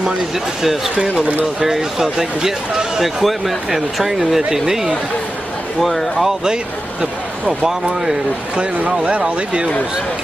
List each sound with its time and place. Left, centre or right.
0.6 s speech: centre
0.9 s speech: right
1.4 s speech: centre
4.2 s speech: centre
5.8 s speech: centre
6.2 s speech: centre
8.5 s speech: right